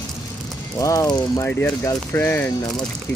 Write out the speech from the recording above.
Wow, my dear girlfriend, আমাকে কি।